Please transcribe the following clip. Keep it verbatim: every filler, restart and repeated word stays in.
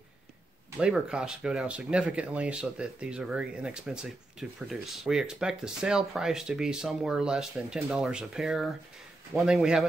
Labor costs go down significantly so that these are very inexpensive to produce. We expect the sale price to be somewhere less than ten dollars a pair. One thing we haven't